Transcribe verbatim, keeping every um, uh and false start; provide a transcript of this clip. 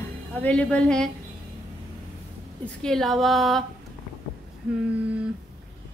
Available हैं। इसके अलावा।